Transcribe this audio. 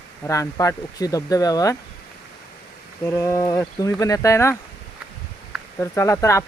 रानपाट उक्षी धबधब्यावर. तर तुम्ही पण येताय ना? तर चला तर.